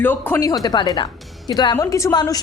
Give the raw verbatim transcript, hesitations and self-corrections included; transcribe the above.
লক্ষণই হতে পারে না। কিন্তু এমন কিছু মানুষ।